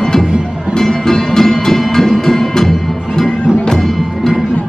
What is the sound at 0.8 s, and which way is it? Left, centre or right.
Music, centre.